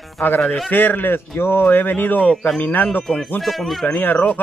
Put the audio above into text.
Agradecerles, yo he venido caminando conjunto con mi planilla roja.